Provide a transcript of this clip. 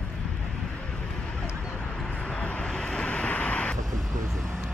Fucking poison.